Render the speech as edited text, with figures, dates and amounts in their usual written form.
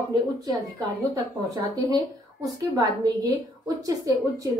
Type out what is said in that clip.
अपने उच्च अधिकारियों तक पहुंचाते हैं। उसके बाद में ये उच्च से उच्च।